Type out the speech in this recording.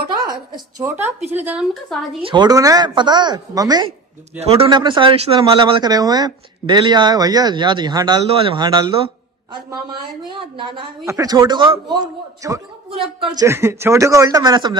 छोटा पिछले जन्म का साजी है। छोटू ने पता है मम्मी, छोटू ने अपने सारे रिश्तेदार माला माल करे हुए हैं। डेली आए भैया आज यहाँ डाल दो, आज वहां डाल दो। आज मामा आए हुए हैं, आज नाना आए हुए हैं। फिर छोटू को और वो छोटू को पूरा कर छोटू को उल्टा मैंने समझा।